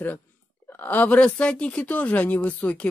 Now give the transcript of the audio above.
А в рассаднике тоже они высокие.